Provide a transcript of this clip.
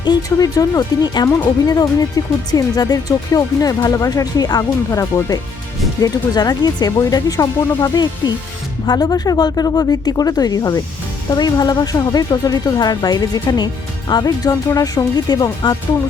এই ছবির জন্য তিনি এমন অভিনেতা অভিনেত্রী খুঁজছেন যাদের চোখে অভিনয় ভালোবাসার সেই আগুন ধরা পড়বে। যেটুকু জানা গিয়েছে, বৈরাগী সম্পূর্ণভাবে একটি ভালোবাসার গল্পের উপর ভিত্তি করে তৈরি হবে। তবে এই ভালোবাসা হবে প্রচলিত ধারার বাইরে, যেখানে আবেগ, যন্ত্রণার সঙ্গীত এবং আত্ম।